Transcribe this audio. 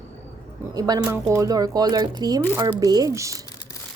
Yung iba namang color. Color cream or beige.